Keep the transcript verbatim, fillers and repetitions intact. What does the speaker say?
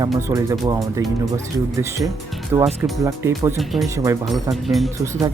আমরা চলে যাব আমাদের ইউনিভার্সিটির উদ্দেশ্যে। তো আজকের ব্লগটি এই পর্যন্তই। সবাই ভালো থাকবেন, সুস্থ থাকবেন।